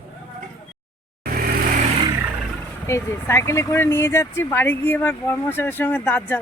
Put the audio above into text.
এই যে সাইকেলে করে নিয়ে যাচ্ছি, বাড়ি গিয়ে এবার বরমশাইয়ের সঙ্গে দাঁত জ্বালা।